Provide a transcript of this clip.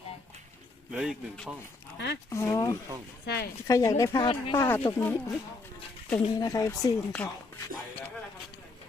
เหลืออีกหนึ่งช่อง อ๋อ เหลืออีกหนึ่งช่อง ใช่ ใครอยากได้ภาพป้าตรงนี้ ตรงนี้นะคะ FC นะคะ